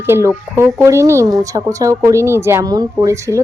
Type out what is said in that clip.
লক্ষ্যও করিনি, মোছা কোছাও করিনি, যেমন পড়েছিল।